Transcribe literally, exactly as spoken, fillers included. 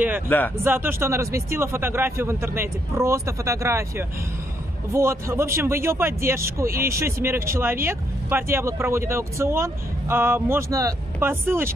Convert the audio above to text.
Да. За то, что она разместила фотографию в интернете. Просто фотографию. Вот. В общем, в ее поддержку и еще семерых человек партия «Яблоко» проводит аукцион. Можно по ссылочке.